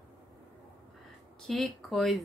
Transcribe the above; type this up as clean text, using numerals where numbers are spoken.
Que coisa.